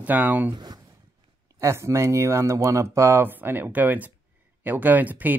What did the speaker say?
Down F menu and the one above, and it will go into P.